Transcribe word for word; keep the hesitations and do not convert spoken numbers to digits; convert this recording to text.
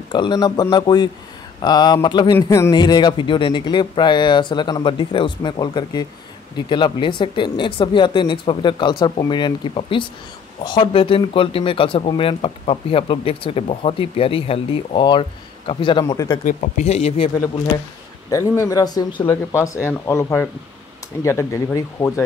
कर लेना, वरना कोई आ, मतलब ही नहीं रहेगा वीडियो देने के लिए। प्राय सेलर का नंबर दिख रहा है, उसमें कॉल करके डिटेल आप ले सकते हैं। नेक्स्ट अभी आते हैं नेक्स्ट पपी है कल्चर पोमेरियन की पपीज़। बहुत बेहतरीन क्वालिटी में culture Pomeranian puppy है, आप लोग देख सकते हैं। बहुत ही प्यारी, हेल्दी और काफ़ी ज़्यादा मोटे तकड़े पपी है। ये भी अवेलेबल है दिल्ली में मेरा सेम सेलर के पास and all over India तक डिलीवरी हो जाए।